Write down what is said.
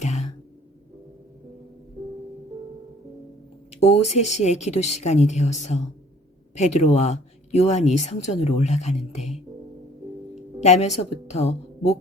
오후 3시에 기도 시간이 되어서 베드로와 요한이 성전으로 올라가는데 나면서부터 못